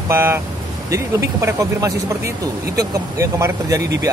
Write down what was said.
Jadi lebih kepada konfirmasi seperti itu. Itu yang kemarin terjadi di.